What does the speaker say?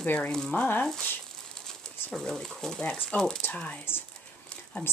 Very much. These are really cool bags. Oh, it ties. I'm